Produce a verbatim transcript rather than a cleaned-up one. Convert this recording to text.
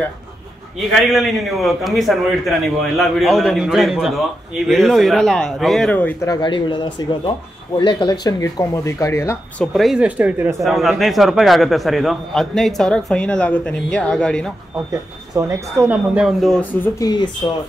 ಈ ಗಾಡಿಗಳಲ್ಲಿ ನೀವು ನೀವು ಕಮ್ಮಿ ಸರ್ ನೋಡಿರ್ತೀರಾ ನೀವು ಎಲ್ಲ ವಿಡಿಯೋ ನೀವು ನೋಡಿರ್ಬೋದು. ಈ ಎಲ್ಲೂ ಇರಲ್ಲ, ರೇರ್ ಈ ಥರ ಗಾಡಿಗಳೆಲ್ಲ ಸಿಗೋದು. ಒಳ್ಳೆ ಕಲೆಕ್ಷನ್ ಇಟ್ಕೊಬೋದು ಈ ಗಾಡಿ ಎಲ್ಲ. ಸೊ ಪ್ರೈಸ್ ಎಷ್ಟು ಹೇಳ್ತೀರಾ ಸರ್? ಒಂದು ಹದಿನೈದು ಸಾವಿರ ರೂಪಾಯಿಗೆ ಆಗುತ್ತೆ ಸರ್ ಇದು. ಹದಿನೈದು ಸಾವಿರಕ್ಕೆ ಫೈನಲ್ ಆಗುತ್ತೆ ನಿಮಗೆ ಆ ಗಾಡಿನ. Okay, so next ನಮ್ಮ ಮುಂದೆ ಒಂದು ಸುಜುಕಿ.